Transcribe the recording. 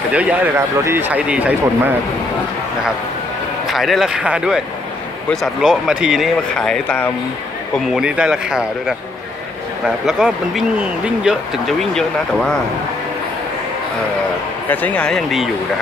เยอะแยะเลยครับรถที่ใช้ดีใช้ทนมาก นะครับ ขายได้ราคาด้วย บริษัทโละมาทีนี้มาขายตามประมูลนี่ได้ราคาด้วยนะครับแล้วก็มันวิ่งเยอะถึงจะวิ่งเยอะนะแต่ว่าการใช้งานยังดีอยู่นะ